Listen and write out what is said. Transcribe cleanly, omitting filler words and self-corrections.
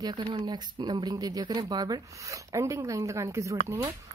दिया करें और नेक्स्ट नंबरिंग दे दिया करें, बार बार एंडिंग लाइन लगाने की जरूरत नहीं है।